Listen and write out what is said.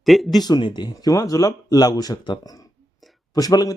ते दिसून येते किंवा जुलाब लागू शकतात. पशुपालक.